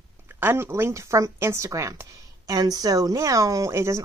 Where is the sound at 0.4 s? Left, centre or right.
Right.